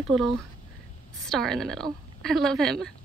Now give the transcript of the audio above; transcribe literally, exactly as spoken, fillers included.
Little star in the middle. I love him.